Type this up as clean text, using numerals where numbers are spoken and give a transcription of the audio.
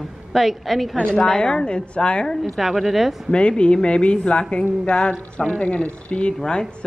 Like any kind of metal. It's iron. It's iron. Is that what it is? Maybe he's lacking that something in his feed, right?